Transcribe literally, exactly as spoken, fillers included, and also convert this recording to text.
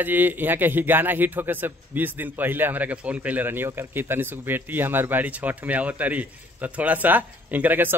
जी यहाँ के ही गाना हिट होके से बीस दिन पहले हमरा के फोन कैले रहनी ओकर कि तनी सुख बेटी हमार बाड़ी छठ में आवत तारी, तो थोड़ा सा इनकरा के।